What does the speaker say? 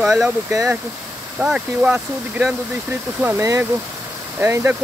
Albuquerque. Tá aqui o açude grande do Distrito Flamengo. Ainda.